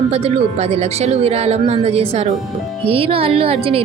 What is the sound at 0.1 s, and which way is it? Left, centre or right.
A woman's voice, right.